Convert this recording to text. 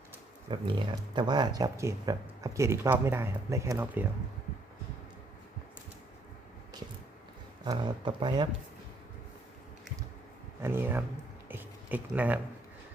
แบบนี้ครับ แต่ว่าจะอัปเกรดแบบอัปเกรดอีกรอบไม่ได้ครับ ได้แค่รอบเดียว โอเคต่อไปครับ อันนี้ครับ X นะครับ